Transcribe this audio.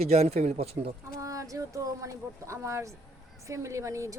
Joint family পছন্দ? আমার যেহেতু মানে আমার ফ্যামিলি মানে।